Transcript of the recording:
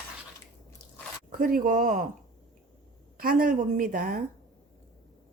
그리고 간을 봅니다.